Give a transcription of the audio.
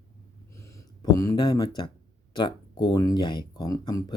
ผมได้มาจากตระกูลใหญ่ของอำเภ